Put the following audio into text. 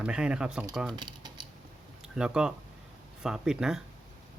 ไปให้นะครับ2ก้อน แล้วก็ ฝาปิดนะ